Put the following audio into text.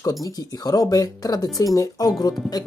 Szkodniki i choroby, tradycyjny ogród.